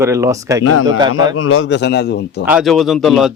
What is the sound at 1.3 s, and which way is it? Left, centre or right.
A man's voice, left.